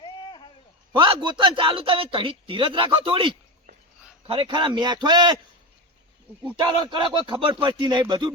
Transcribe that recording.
હા, ગોતન ચાલુ, તમે તડી ધીરજ રાખો થોડી. ખરેખર આ મેઠો એ ઉતાવળ કરે, કોઈ ખબર પડતી નહીં બધું.